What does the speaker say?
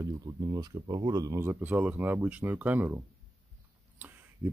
Ходил тут немножко по городу, но записал их на обычную камеру. И